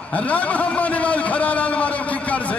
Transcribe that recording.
رائے محمد نواز کھرا لال معروف ککر سے۔